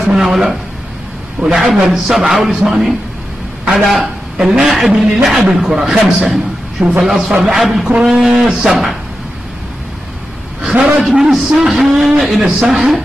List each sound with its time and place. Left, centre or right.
0.0 s a man's voice: centre
7.1 s a man's voice: centre
7.8 s a man's voice: centre
10.6 s a sound: centre
11.3 s a man's voice: centre